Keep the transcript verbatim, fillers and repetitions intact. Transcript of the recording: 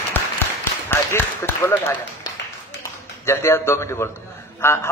हाँ जी, कुछ बोलो, आ जाओ जल्दी, आप दो मिनट बोल दो। हाँ।